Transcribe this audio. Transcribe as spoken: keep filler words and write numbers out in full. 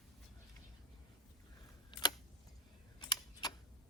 (no speech)